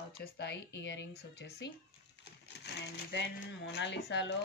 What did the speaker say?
వచ్చేస్తాయి ear rings వచ్చేసి. And then మోనాలిసాలో.